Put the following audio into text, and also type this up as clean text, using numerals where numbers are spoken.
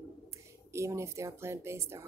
Even if they are plant-based, their